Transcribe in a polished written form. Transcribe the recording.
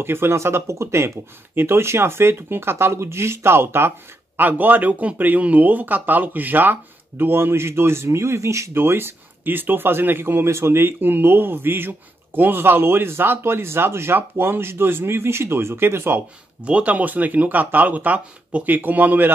Porque foi lançado há pouco tempo. Então eu tinha feito com um catálogo digital, tá? Agora eu comprei um novo catálogo já do ano de 2022 e estou fazendo aqui, como eu mencionei, um novo vídeo com os valores atualizados já para o ano de 2022, ok, pessoal? Vou estar mostrando aqui no catálogo, tá? Porque como a numeração